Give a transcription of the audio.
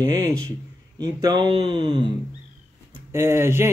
Então, gente,